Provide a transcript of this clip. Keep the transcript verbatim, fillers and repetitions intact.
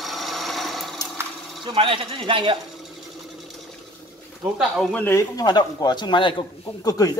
Chiếc máy này chạy rất là nhanh ạ. Cấu tạo nguyên lý cũng như hoạt động của chiếc máy này cũng, cũng cực kỳ.